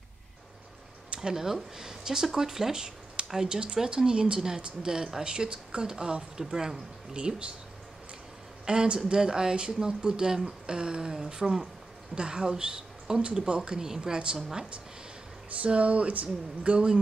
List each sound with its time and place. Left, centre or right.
1.1 s speech: centre
7.2 s speech: right
8.6 s speech: right
15.6 s speech: right
16.7 s speech: right